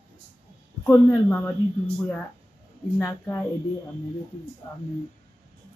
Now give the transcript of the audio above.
Colonel Mamadi Doumbouya, il n'a qu'à aider à me.